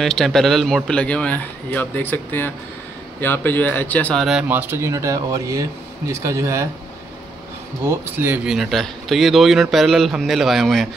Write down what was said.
इस time parallel mode पे लगे हुए हैं, ये आप देख सकते हैं। यहाँ पे जो है HS आ रहा है, मास्टर यूनिट है, और ये जिसका जो है वो स्लेव यूनिट है। तो ये दो यूनिट पैरेलल हमने लगाए हुए हैं।